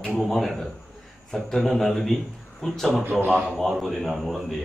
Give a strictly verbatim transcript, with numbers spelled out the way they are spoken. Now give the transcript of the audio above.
அபூர்வமான இடம். சட்டென நளினி கூச்சமற்றவளாக மாறுவதை நான் உணர்ந்தேன்.